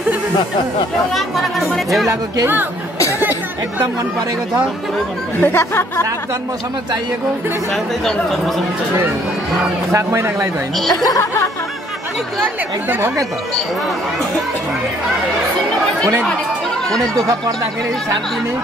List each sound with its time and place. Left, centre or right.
1.1 s speech: centre
5.4 s speech: left
9.8 s a man's voice: right
16.9 s speech: centre